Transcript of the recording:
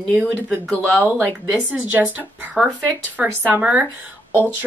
Nude, the glow, like this is just perfect for summer. Ultra.